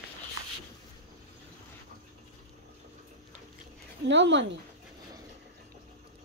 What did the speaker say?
No money.